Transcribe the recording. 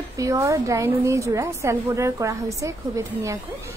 পিয়ৰ ড্ৰাই নুনি যোৰা, চেল্ফ বৰ্ডাৰ কৰা হৈছে খুবেই ধুনীয়াকৈ।